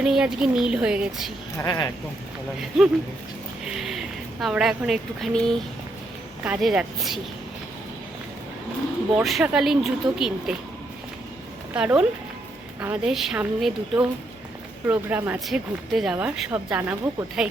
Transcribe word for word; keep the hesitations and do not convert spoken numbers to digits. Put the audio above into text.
আজকে নীল হয়ে গেছি। হ্যাঁ, একদম। আমরা এখন একটুখানি কাজে যাচ্ছি বর্ষাকালীন জুতো কিনতে, কারণ আমাদের সামনে দুটো প্রোগ্রাম আছে ঘুরতে যাওয়ার। সব জানাবো কোথায়।